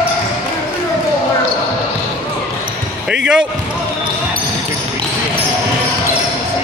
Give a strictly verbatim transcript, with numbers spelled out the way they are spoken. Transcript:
There you go.